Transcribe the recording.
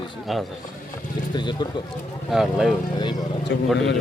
Sir. 630 కొట్టుకో. Live. అది అయిపోవాలా?